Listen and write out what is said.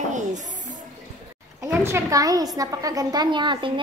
Guys. Ayan siya guys, napakaganda niya. Tingnan.